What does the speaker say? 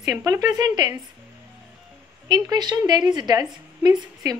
Simple present tense. In question there is does, means simple.